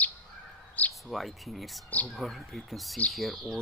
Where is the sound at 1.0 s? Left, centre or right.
Centre.